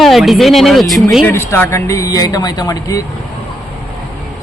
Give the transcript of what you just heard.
Design అనేది వచ్చింది. Limited stock అండి ఈ ఐటమ్ అయితే మనకి.